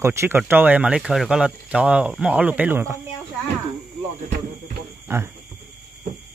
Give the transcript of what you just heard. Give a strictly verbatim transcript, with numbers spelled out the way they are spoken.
Cổ chỉ cổ trâu em mà lấy khơi rồi có là cho mỏ lụt bé luôn rồi. À.